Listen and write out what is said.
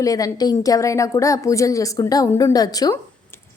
లేదంటే ఇంకెవరైనా కూడా పూజలు చేసుకుంటూ ఉండుండొచ్చు.